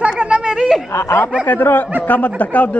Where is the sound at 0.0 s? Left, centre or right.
Centre.